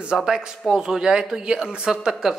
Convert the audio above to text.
ज़्यादा एक्सपोज हो जाए तो ये अल्सर तक कर।